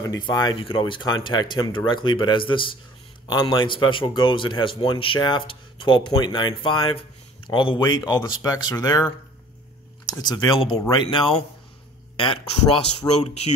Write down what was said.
75. You could always contact him directly, but as this online special goes, it has one shaft, 12.95. All the weight, all the specs are there. It's available right now at CrossroadQ.